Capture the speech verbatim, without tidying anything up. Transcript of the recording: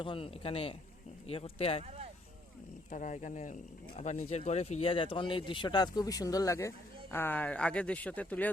যখন এখানে ইয়ে করতে আয়, তারা এখানে আবার নিজের ঘরে ফিরিয়া যায়, তখন এই দৃশ্যটা খুবই সুন্দর লাগে। আর আগের দৃশ্যতে তুলে।